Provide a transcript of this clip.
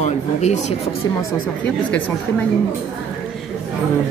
Elles vont réussir forcément à s'en sortir parce qu'elles sont très malignes.